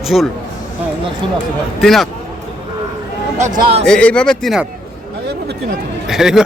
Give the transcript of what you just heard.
ঝুল। হ্যাঁ, ঝুল আছে ভাই। 3 হাত। এইভাবে 3 হাত। এইভাবে 3 হাত।